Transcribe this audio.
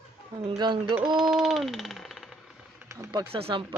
Hanggang doon. Ang pagsasampa.